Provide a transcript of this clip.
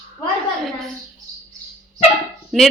वर बघ ना. नीट.